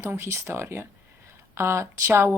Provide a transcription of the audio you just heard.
Tą historię, a ciało.